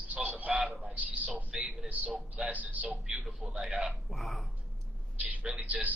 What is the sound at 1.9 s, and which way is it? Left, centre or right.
Speech, right.